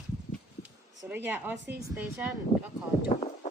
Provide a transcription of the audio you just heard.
สุริยา Aussie Station ก็ขอจบ